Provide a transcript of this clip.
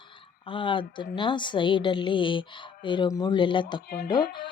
ಅದನ್ನು ಸೈಡಲ್ಲಿ ಇರೋ ಮುಳ್ಳೆಲ್ಲ ತಕ್ಕೊಂಡು.